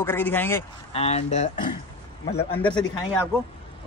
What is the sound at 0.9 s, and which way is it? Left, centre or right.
Speech, left.